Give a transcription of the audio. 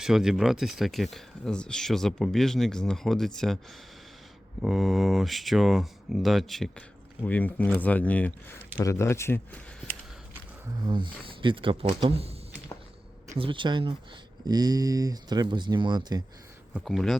Все дібратись, так як що запобіжник знаходиться, що датчик увімкнення задньої передачі під капотом, звичайно, і треба знімати акумулятор.